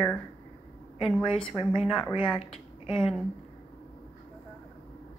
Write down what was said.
In ways we may not react in.